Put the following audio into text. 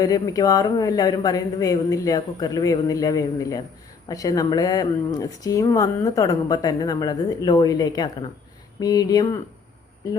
മിക്കവാറും എല്ലാവരും പറയുന്നത് വേവുന്നില്ല, കുക്കറിൽ വേവുന്നില്ല, വേവുന്നില്ല. പക്ഷേ നമ്മൾ സ്റ്റീം വന്ന് തുടങ്ങുമ്പോൾ തന്നെ നമ്മളത് ലോയിലേക്ക് ആക്കണം. മീഡിയം.